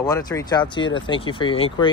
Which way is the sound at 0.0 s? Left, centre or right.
Centre.